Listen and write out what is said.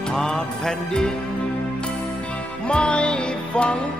หากแผ่นดิน ไม่ฝัง